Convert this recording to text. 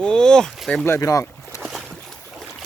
อ้เต็มเลยพี่น้อง